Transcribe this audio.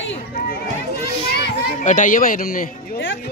हटाइए भाई तुमने।